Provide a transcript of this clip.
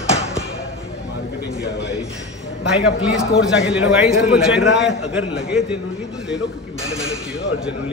Marketing क्या भाई, भाई का प्लीज कोर्स जाके ले लो गाइस। अगर लगे जेन्युइनली तो ले लो, क्योंकि मैंने मेहनत की है और जेन्युइनली।